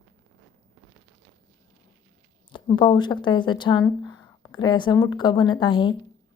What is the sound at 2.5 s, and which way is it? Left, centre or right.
A woman's voice, centre.